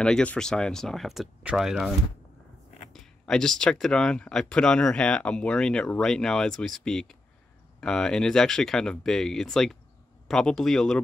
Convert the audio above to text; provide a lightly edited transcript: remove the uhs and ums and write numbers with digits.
And I guess for science now I have to try it on. I just checked it on. I put on her hat. I'm wearing it right now as we speak. And it's actually kind of big. It's like probably a little